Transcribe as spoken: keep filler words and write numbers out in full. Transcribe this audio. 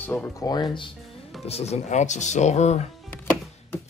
Silver coins. This is an ounce of silver.